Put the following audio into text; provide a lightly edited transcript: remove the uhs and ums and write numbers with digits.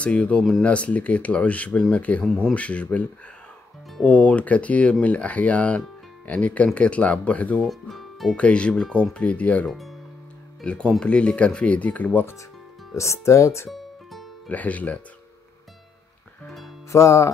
صيدو من الناس اللي كيطلعوا الجبل ما كيهمهمش الجبل، والكثير من الأحيان يعني كان كيطلع بوحدو وكيجيب ال complet ديالو، ال complet اللي كان فيه ديك الوقت ستات الحجلات.